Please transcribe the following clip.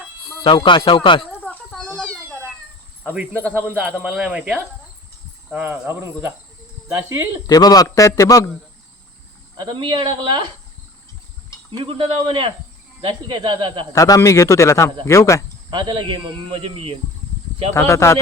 सावकाश सावकाश. अब इथनं कसा पण जा, आता मला नाही माहिती. हा हा, घाबरू नको, जा. जाशील. ते बघ, बघतायत ते बघ. आता मी अडकला, मी कुठं जाऊ म्हण्या? जाशील काय? जा जा जा. थांब, मी घेतो त्याला, थांब, घेऊ काय? हा, त्याला घे मग, म्हणजे मी येईन. थांब, थांब, थांब.